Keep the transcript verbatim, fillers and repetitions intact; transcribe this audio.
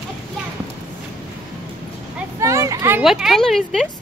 I found Okay. What color is this?